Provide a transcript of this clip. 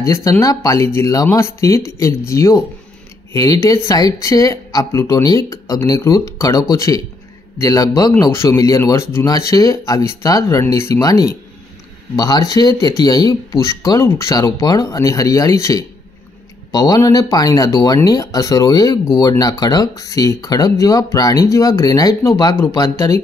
રાજસ્થાનના પાલી જિલ્લામાં સ્થિત એક જીઓ હેરિટેજ સાઇટ છે. આ પ્લુટોનિક અગ્નિકૃત ખડકો છે, જે લગભગ 900 મિલિયન વર્ષ જૂના છે. આ વિસ્તાર રણની સીમાની બહાર છે, તેથી અહીં પુષ્કળ વૃક્ષારોપણ અને હરિયાળી છે. પવન અને પાણીના ધોવાણની અસરોએ ઘુવડના ખડક, સિંહ ખડક જેવા પ્રાણી જેવા ગ્રેનાઇટનો ભાગ રૂપાંતરિત.